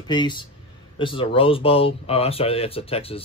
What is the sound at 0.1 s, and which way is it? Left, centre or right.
Speech, centre.